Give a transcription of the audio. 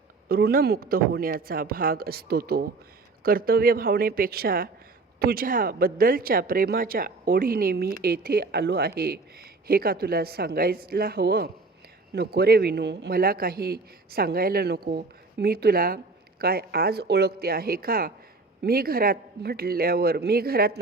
ऋणमुक्त होण्याचा भाग असतो तो. कर्तव्यभावनेपेक्षा तुझ्याबद्दलच्या प्रेमाच्या ओढीने मी येथे आलो आहे, हे का तुला सांगायला हवं? नको रे विनू, मला काही सांगायला नको. मी तुला काय आज ओळखते आहे का? मी घरात म्हटल्यावर मी घरात.